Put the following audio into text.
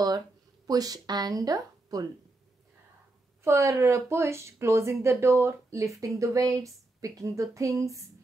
Push and pull. For push, closing the door, lifting the weights, picking the things.